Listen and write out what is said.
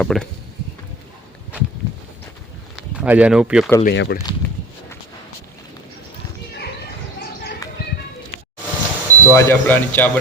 આપણે આજે આનો ઉપયોગ કરી લઈએ આપણે. તો આજે આપણે આની ચા.